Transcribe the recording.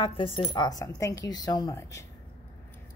This is awesome. Thank you so much.